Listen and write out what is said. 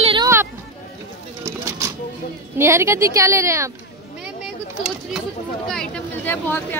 ले रहे हो आप? निहारिका दी क्या ले रहे हैं आप? मैं कुछ सोच रही हूँ, कुछ फूड का आइटम मिल जाए बहुत।